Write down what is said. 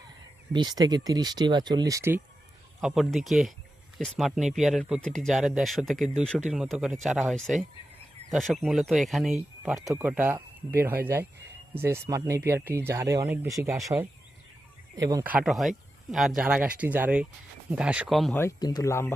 20 থেকে 30টি বা 40টি। অপরদিকে স্মার্ট নেপিয়ারের প্রতিটি জারে 150 থেকে 200টির মতো করে চারা হয়েছে। দর্শক, মূলত এখানেই পার্থক্যটা বের হয়ে যায় যে স্মার্ট নেপিয়ারটি জারে অনেক বেশি ঘাস হয় এবং খাটো হয়, আর জারা ঘাসটি জারে ঘাস কম হয় কিন্তু লম্বা।